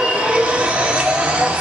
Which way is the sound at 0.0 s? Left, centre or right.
Right.